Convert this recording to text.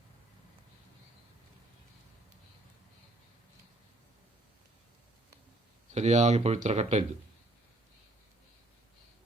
ಸರಿಯಾಗಿ ಪವಿತ್ರ ಕಟ್ಟ ಇದ್ದು.